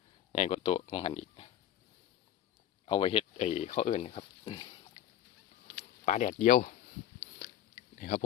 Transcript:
ใหญ่กว่าตัวมองหันอีก เอาไว้เฮ็ดไอ้เขาเอิ้นครับ ปลาแดดเดียว นี่ครับ